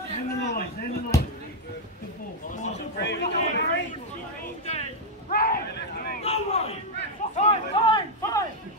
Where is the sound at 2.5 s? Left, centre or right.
Left.